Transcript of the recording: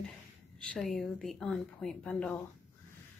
Show you the On Point bundle.